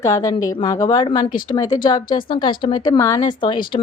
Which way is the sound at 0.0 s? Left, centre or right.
Centre.